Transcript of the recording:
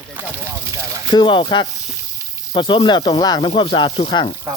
คือเว้าคัก ผสมแล้วต้องล้างทำความสะอาดทุกครั้ง